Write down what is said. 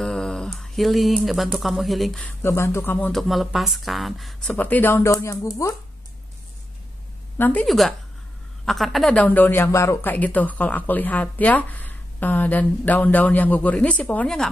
healing, ngebantu kamu healing, ngebantu kamu untuk melepaskan. Seperti daun-daun yang gugur, nanti juga akan ada daun-daun yang baru kayak gitu kalau aku lihat ya. Dan daun-daun yang gugur ini si pohonnya nggak.